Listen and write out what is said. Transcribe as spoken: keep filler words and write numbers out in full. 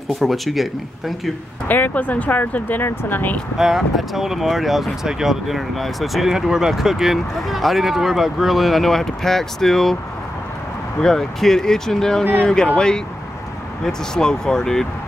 For what you gave me. Thank you. Eric was in charge of dinner tonight. I, I told him already I was gonna take y'all to dinner tonight, so you didn't have to worry about cooking. I didn't have to worry about grilling. I know I have to pack still. We got a kid itching down here. We gotta wait. It's a slow car, dude.